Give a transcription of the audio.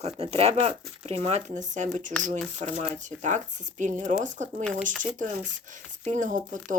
Не треба приймати на себе чужу інформацію. Так? Це спільний розклад, ми його зчитуємо з спільного потоку.